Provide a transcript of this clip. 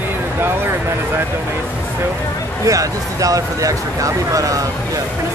A dollar, and then is that donations too? Yeah, just $1 for the extra copy, but yeah.